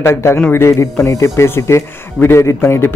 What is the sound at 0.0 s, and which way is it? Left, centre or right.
A man's voice, left.